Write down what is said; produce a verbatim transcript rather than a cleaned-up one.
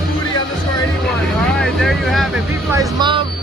Foodie underscore eighty-one. All right, there you have it. B-Fly's mom.